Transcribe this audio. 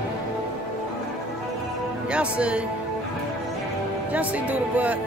Y'all see? Y'all see through the butt?